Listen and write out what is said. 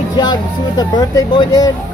Good job. You see what the birthday boy did?